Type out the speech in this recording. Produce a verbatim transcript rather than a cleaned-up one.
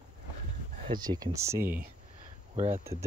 As you can see, we're at the